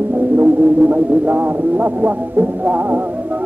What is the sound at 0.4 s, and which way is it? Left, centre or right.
Music, right.